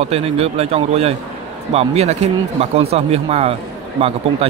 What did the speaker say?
ទេសនេះងើបឡើងចង់រួចហើយបាទមានអាឃីមបាទកូនសិស្សមាសម៉ើបាទកំពុងតែ។